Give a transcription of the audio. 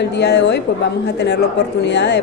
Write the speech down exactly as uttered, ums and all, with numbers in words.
El día de hoy pues vamos a tener la oportunidad de